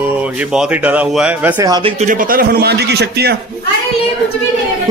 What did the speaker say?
तो ये बहुत ही डरा हुआ है। वैसे हार्दिक, तुझे पता है ना हनुमान जी की शक्तियाँ? अरे ले, कुछ भी नहीं है।